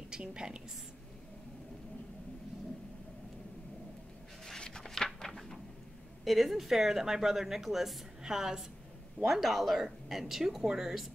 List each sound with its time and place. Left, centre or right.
0.2 s a woman's voice: right
4.6 s a sound: centre
6.2 s a woman's voice: centre